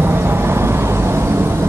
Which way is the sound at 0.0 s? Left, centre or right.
Right.